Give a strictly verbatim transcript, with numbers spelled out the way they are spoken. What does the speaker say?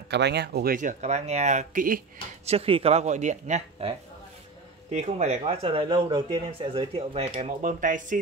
Các bác nhé, ok chưa? Các bác nghe kỹ trước khi các bác gọi điện nhé. Đấy. Thì không phải để các bác chờ đợi lâu, đầu tiên em sẽ giới thiệu về cái mẫu bơm tay.